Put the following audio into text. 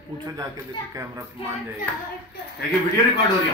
पूछो जाके, देखो कैमरा मान जाएगी। कहेगी वीडियो रिकॉर्ड हो रही है।